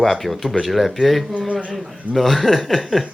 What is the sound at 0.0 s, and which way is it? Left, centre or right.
A man's voice, centre.